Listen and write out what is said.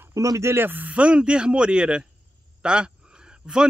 O nome dele é Vander Moreira, tá?